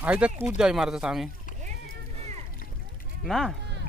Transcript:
आज तक कूद जाई मारते सामी ना।